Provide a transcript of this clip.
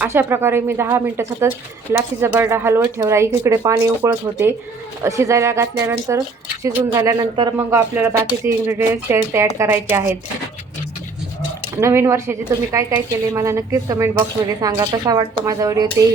अशा प्रकारे मी 10 मिनटं सतत लापशीचा बरडा हलवत ठेवला. एकीकडे पाणी उकळत होते. शिजायला घातल्यानंतर, शिजून झाल्यानंतर मग आपल्याला बाकीचे इंग्रेडियंट्स त्यात ॲड करायचे आहेत. नवीन वर्षाचे तुम्ही काय काय केले मला नक्कीच कमेंट बॉक्समध्ये सांगा. कसा वाटतो माझा व्हिडिओ ते.